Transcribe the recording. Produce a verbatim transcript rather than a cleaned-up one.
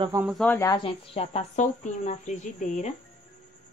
Vamos olhar, gente, se já tá soltinho na frigideira.